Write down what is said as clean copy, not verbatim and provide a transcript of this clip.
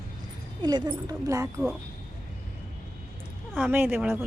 ಇಲ್ಲಿದೆ ನೋಡ್ರಿ ಬ್ಲ್ಯಾಕು. ಆಮೆ ಇದೆ ಒಳಗೆ.